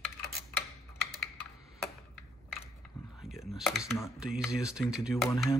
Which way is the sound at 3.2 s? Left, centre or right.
Centre.